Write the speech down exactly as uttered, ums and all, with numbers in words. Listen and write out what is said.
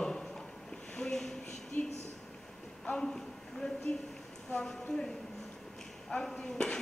Păi știți, am plătit facturi, acte.